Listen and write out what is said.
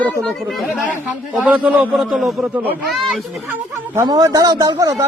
ওপরে তোলো, ওপরে তোলো, ওপরে তোলো, ওপরে তোলো। থামো, দাঁড়াও, দাঁড় করো।